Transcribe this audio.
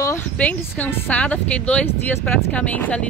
Tô bem descansada, fiquei 2 dias praticamente ali.